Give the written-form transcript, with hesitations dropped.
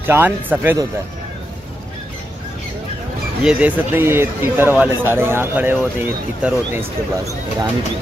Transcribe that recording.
चांद सफ़ेद होता है। ये देख सकते हैं, ये तीतर वाले सारे यहाँ खड़े होते हैं। ये तीतर होते हैं इसके पास, ईरानी तीतर।